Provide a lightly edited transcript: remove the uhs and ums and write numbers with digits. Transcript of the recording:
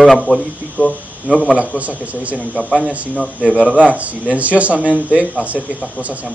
Político, no como las cosas que se dicen en campaña, sino de verdad, silenciosamente, hacer que estas cosas sean.